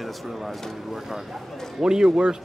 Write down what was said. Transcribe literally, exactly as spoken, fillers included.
Made us realize we need to work hard. One of your worst